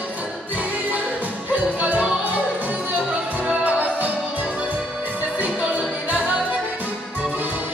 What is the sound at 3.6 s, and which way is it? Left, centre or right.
Music, right.